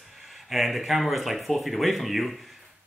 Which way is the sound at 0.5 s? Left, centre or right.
Centre.